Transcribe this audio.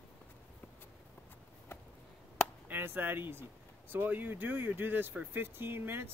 And it's that easy. So what you do this for 15 minutes.